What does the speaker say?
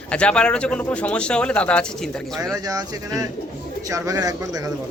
আর যা পায়রা রয়েছে, কোনো রকম সমস্যা হলে দাদা আছে, চিন্তার কিছু নেই। পায়রা যা আছে এখানে চার ভাগের এক ভাগ দেখাতে পারবো।